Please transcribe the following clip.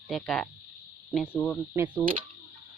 แต่กะแม่สู